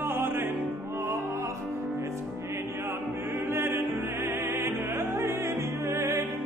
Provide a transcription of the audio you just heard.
Bach, es gehen ja Müller Rede in jedem.